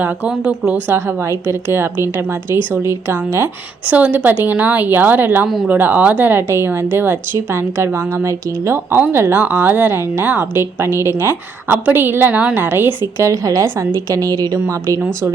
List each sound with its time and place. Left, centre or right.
0.0 s speech: right
0.3 s speech: centre
0.9 s a woman's voice: right
3.8 s a woman's voice: right
8.7 s a woman's voice: right
13.1 s a woman's voice: right